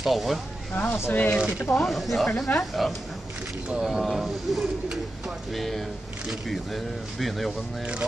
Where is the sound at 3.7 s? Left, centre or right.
Centre.